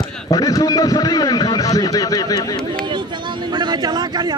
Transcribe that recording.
अड़ी सुंदर शूटिंग मेनखान।